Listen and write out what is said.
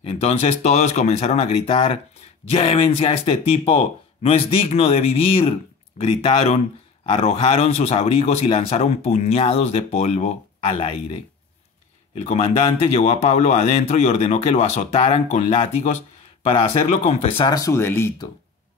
Entonces todos comenzaron a gritar: «Llévense a este tipo, no es digno de vivir». Gritaron, arrojaron sus abrigos y lanzaron puñados de polvo al aire. El comandante llevó a Pablo adentro y ordenó que lo azotaran con látigos para hacerlo confesar su delito.